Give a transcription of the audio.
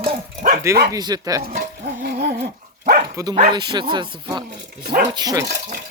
Куди ви біжите? Подумали, що це звуть щось.